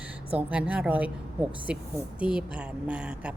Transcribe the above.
2566 ที่ผ่านมากับ